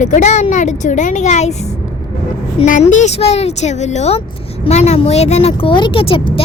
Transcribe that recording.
కూడా ఉన్నాడు చూడండి గాయ్స్. నందీశ్వరుడి చెవిలో మనము ఏదైనా కోరిక చెప్తే